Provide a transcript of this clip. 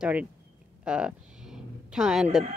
Started tying the